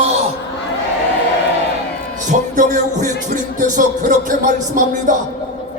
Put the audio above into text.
성경에 우리 주님께서 그렇게 말씀합니다.